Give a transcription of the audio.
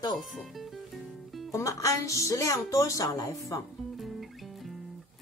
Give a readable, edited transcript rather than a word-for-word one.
豆腐，我们按食量多少来放。